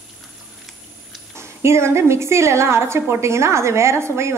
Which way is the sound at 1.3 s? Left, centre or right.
Right.